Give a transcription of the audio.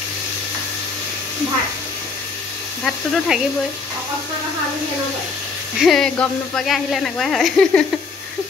ভাতটোতো থাকিবই। গম নোপোৱাকৈ আহিলে এনেকুৱাই হয়।